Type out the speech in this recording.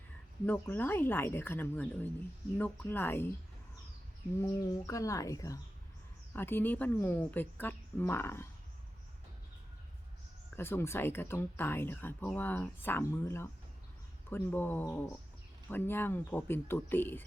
นกหลายหลายเด้อค่ะนำเฮือนเอ้ยนี่ นกหลาย งูก็หลายค่ะ อาทีนี้พันงูไปกัดหมา ก็สงสัยก็ต้องตายแหละค่ะ เพราะว่า 3 มื้อแล้ว เพิ่นย่างพอเป็นโตเต